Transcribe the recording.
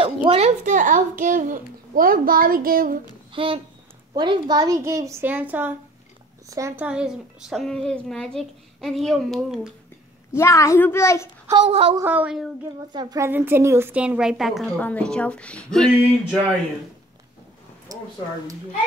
What if the elf gave? What if Bobby gave him? What if Bobby gave Santa some of his magic and he'll move? Yeah, he'll be like, ho, ho, ho, and he'll give us our presents and he'll stand right back up on the shelf. Green Giant. Oh, I'm sorry.